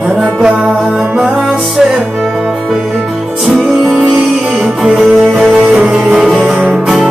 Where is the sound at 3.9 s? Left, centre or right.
Centre.